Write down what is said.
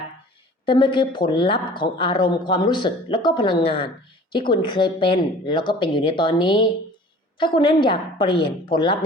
แต่มันคือผลลัพธ์ของอารมณ์ความรู้สึกแล้วก็พลังงาน ที่คุณเคยเป็นแล้วก็เป็นอยู่ในตอนนี้ ถ้าคุณนั้นอยากเปลี่ยนผลลัพธ์